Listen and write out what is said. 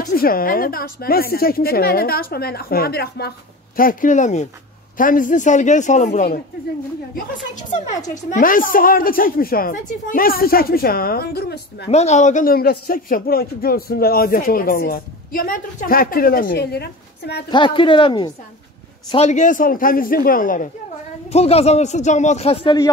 Çəkmişəm. Mənlə danışma. Mən sizi çəkmişəm. Dedim, mənlə danışma, mən axmağın bir axmaq. Təhqir eləməyin. Təmizləyin, səliqəyə salın buranı. Yox, sən kimsən mənə çəksin? Mən sizi harda çəkmişəm? Mən sizi çəkmişəm. Anqırma üstümə. Mən əlaqə nömrəsi çəkmişəm. Buranı ki görsünlər aidiyyəti orqanlar. Yox, mən durub cəmaət Təhqir eləməyin. Eləyirəm. Sən mənə durub Təhqir eləməyin. Səliqəyə salın, təmizləyin bu yanları. Pul qazanırsınız, cəmaət xəstəlik.